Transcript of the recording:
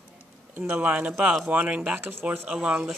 In the line above, wandering back and forth along the